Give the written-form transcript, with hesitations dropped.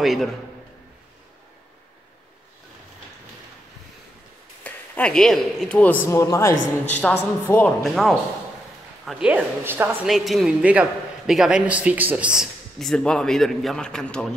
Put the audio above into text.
Vader. Again, it was more nice in 2004, but now, again, in 2018 with Vega Venus Fixers. This is the Bola Vader in Via Marcantonio.